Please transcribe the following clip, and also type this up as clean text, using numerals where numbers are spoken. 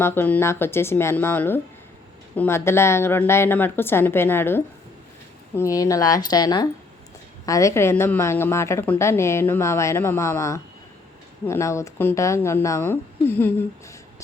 నాకు వచ్చేసి మేనమామలు. మధ్యలో రెండో ఆయన మటుకు చనిపోయినాడు. ఈయన లాస్ట్ ఆయన. అదే ఇక్కడ ఏందో మాట్లాడుకుంటా నేను, మా ఆయన, మా మామ నవ్వుకుంటా ఉన్నాము.